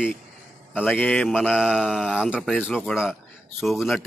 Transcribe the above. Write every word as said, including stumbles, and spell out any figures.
అలాగే మన ఆంధ్రప్రదేశ్లో కూడా సోగునట్టు.